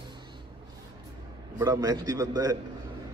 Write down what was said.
बड़ा मेहनती बंदा है।